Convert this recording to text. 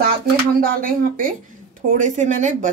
साथ में हम डाल रहे हैं यहाँ पे थोड़े से मैंने।